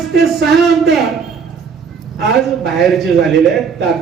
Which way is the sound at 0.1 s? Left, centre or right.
Right.